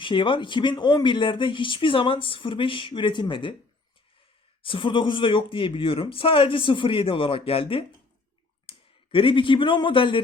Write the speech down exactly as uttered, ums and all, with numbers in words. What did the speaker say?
Şey var. iki bin on birlerde hiçbir zaman sıfır beş üretilmedi. sıfır dokuzu da yok diye biliyorum. Sadece sıfır yedi olarak geldi. Grip iki bin on modelleri.